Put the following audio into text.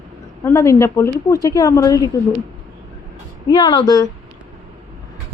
അണ്ണാ, നിന്നെ പോലൊരു പൂച്ച ക്യാമറയിൽ ഇരിക്കുന്നു. നീയാണോ അത്?